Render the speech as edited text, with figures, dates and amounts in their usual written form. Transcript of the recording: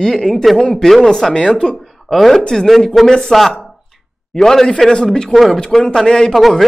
E interrompeu o lançamento antes, né, de começar. E olha a diferença do Bitcoin. O Bitcoin não tá nem aí para governo.